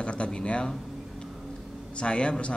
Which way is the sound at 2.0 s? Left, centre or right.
Left.